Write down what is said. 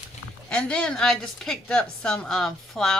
And then I just picked up some flour.